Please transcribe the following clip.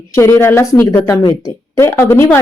शरीराला स्निग्धता मिळते. ते अग्नी.